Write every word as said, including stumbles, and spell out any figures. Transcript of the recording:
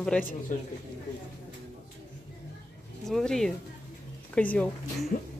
Брать. Смотри, козел.